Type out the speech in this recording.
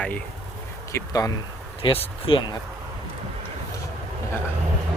คลิปตอน test เครื่องครับ นะฮะ